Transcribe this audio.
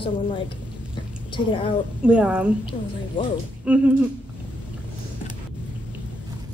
Someone like take it out. Yeah. I was like, whoa.